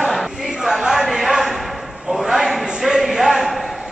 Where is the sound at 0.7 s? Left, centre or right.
Centre.